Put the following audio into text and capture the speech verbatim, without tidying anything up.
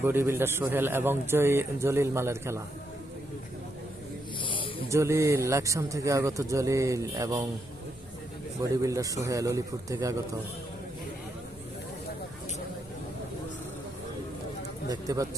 Body builder Sohel এবং জলিল মালের খেলা। জলিল লাকসাম থেকে আগত জলিল এবং বডি বিল্ডার সোহেল অলিপুর থেকে আগত। দেখতে পাচ্ছি।